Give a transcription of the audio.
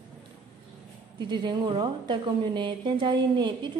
ဒီသတင်းကိုတော့ တပ်ကုန်းမြို့နယ် ပြန်ကြားရေးနှင့်ပြည်သူ